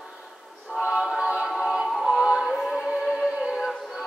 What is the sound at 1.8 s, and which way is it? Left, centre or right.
Music, centre.